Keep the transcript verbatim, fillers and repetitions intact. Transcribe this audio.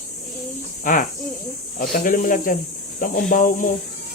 Ah. O, tanggalin mo lahat yan. Tama ang baho mo.